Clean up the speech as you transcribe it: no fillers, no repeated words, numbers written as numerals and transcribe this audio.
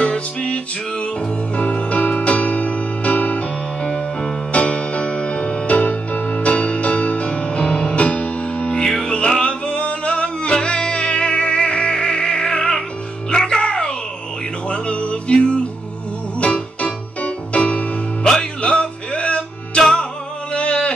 Hurts me too. You love another man, little girl, you know I love you, but you love him, darling.